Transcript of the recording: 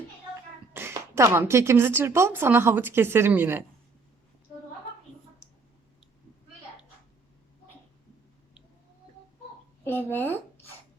Tamam, kekimizi çırpalım, sana havuç keserim yine. Evet.